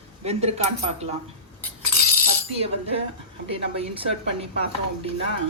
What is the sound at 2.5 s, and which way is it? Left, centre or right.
Speech, centre.